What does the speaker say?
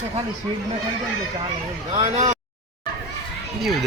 ખાલી સીડ ન થઈ જાય ને તો ચાલે. ના ના. દીવ.